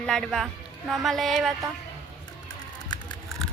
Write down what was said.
લાડવા મામા લઈ આવ્યા હતા.